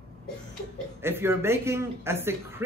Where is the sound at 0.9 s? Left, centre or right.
Centre.